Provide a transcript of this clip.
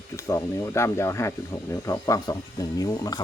6.2 นิ้ว ด้ามยาว 5.6 นิ้ว ท้องกว้าง 2.1 นิ้วนะครับ